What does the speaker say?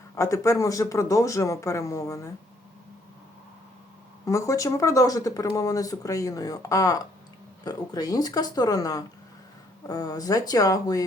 А тепер ми вже продовжуємо перемовини. Ми хочемо продовжити перемовини з Україною, а українська сторона затягує.